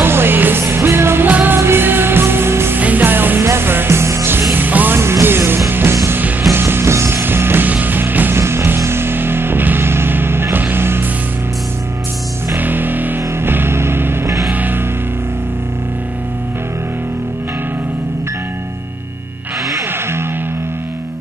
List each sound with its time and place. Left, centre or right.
0.0 s music: right
1.3 s music: right
1.6 s music: right
2.8 s music: right
4.9 s music: right
8.4 s music: right
12.5 s music: right
14.5 s music: right